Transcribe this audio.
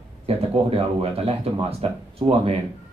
Sieltä kohdealueelta lähtömaasta Suomeen.